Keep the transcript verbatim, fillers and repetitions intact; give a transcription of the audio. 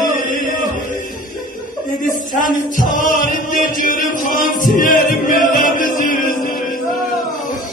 Dedi seni tarihte görüp hansı yerim birden.